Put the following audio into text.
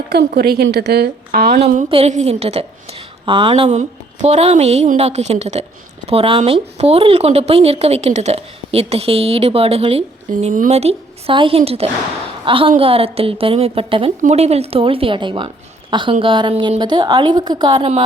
அடக்கம் குறைகின்றது, ஆணவம் பெருகுகின்றது. ஆணவம் பொறாமையை உண்டாக்குகின்றது. பொறாமை போரில் கொண்டு போய் நிற்க வைக்கின்றது. இத்தகைய ஈடுபாடுகளில் நிம்மதி சாய்கின்றது. அகங்காரத்தில் பெருமைப்பட்டவன் முடிவில் தோல்வி அடைவான். அகங்காரம் என்பது அழிவுக்கு காரணமாக.